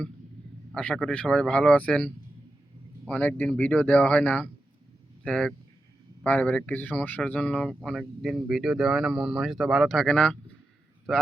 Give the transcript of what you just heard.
আশা করি সবাই ভালো আছেন। অনেক দিন ভিডিও দেওয়া হয় না, পারিবারিক কিছু সমস্যার জন্য অনেক দিন ভিডিও দেওয়া হয় না, মন মানসিকতা ভালো থাকে না। তো।